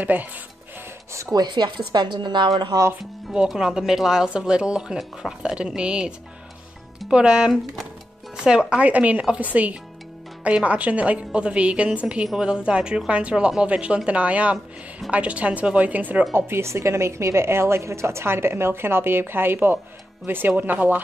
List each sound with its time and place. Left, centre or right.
0.0 s speech: right
1.3 s speech: right
2.7 s speech: right
3.3 s speech: centre
16.3 s a woman's voice: right